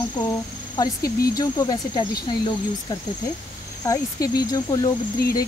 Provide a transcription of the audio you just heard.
को और इसके बीजों को वैसे ट्रेडिशनली लोग यूज़ करते थे। इसके बीजों को लोग द्रीड़े।